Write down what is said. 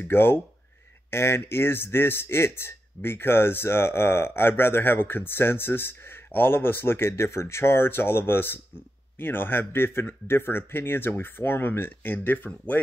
Go? And is this it? Because I'd rather have a consensus. All of us look at different charts. All of us, you know, have different opinions, and we form them in different ways.